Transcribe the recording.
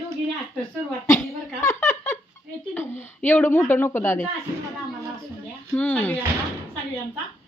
दोघींनी आज तर सुरुवात केली बरं का. येते ना मग. एवढं मोठं नको दादे. तुमचा आशीर्वाद आम्हाला असू द्या सगळ्यांना, सगळ्यांचा.